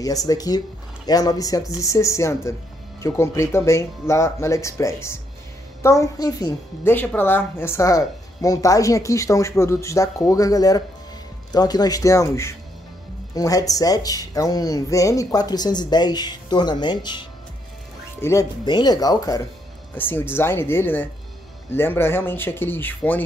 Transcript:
E essa daqui é a 960, que eu comprei também lá na AliExpress. Então, enfim, deixa pra lá essa montagem. Aqui estão os produtos da Cougar, galera. Então aqui nós temos um headset, é um VM410 Tournament. Ele é bem legal, cara. Assim, o design dele, né? Lembra realmente aqueles fones.